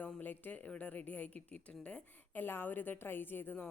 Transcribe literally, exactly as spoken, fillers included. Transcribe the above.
Omelette ഇവിടെ റെഡിയായി കിട്ടിയിട്ടുണ്ട്. എല്ലാവരും ഇത് ട്രൈ ചെയ്ത് നോക്കണം.